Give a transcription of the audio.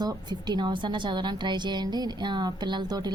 So 15 hours అన్నా చదవడానికి try చేయండి. పిల్లలతోటి.